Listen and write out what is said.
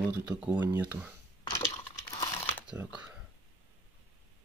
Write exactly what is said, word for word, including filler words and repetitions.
Тут такого нету. Так.